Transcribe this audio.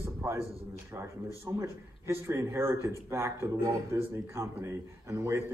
Surprises in this attraction. There's so much history and heritage back to the Walt Disney Company and the way